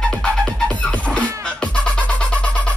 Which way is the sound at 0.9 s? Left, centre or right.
Centre.